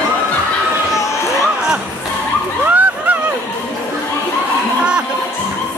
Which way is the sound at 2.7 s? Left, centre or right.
Right.